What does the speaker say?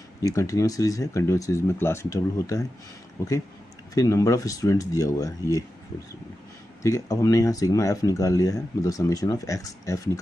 ये continuous series है, continuous series में क्लास इंटरवल होता है। ओके, फिर number of students दिया हुआ है ये, ठीक है। अब हमने यहाँ सिग्मा एफ निकाल लिया है, मतलब summation of x F.